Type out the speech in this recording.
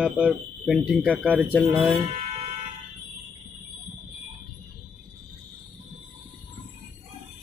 यहाँ पर पेंटिंग का कार्य चल रहा है।